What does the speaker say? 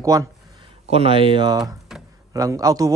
Con này là auto.